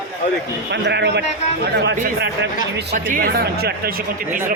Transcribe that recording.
15 रुपये, 16, 17, 18, 19, 20, 21, 25, 28, 29, 30.